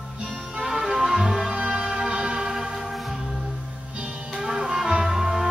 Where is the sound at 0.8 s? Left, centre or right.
Centre.